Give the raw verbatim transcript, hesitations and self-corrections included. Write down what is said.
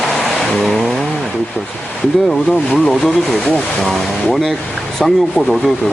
오. 여기까지. 근데 여기다 물 넣어줘도 되고 아. 원액 쌍용거 넣어줘도 되고.